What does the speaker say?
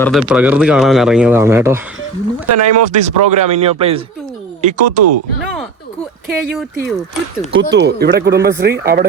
വെറുതെ പ്രകൃതി കാണാൻ ഇറങ്ങിയതാണ് കേട്ടോ. The name of this program in your place? Ikuthu. No, KUTU. Kutu. Kuthu. ഇവിടെ കുടുംബശ്രീ, അവിടെ.